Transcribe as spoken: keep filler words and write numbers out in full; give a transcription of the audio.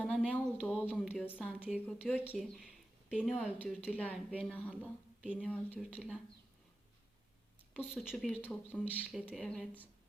Sana ne oldu oğlum diyor Santiago. Diyor ki beni öldürdüler Vena hala. Beni öldürdüler. Bu suçu bir toplum işledi, evet.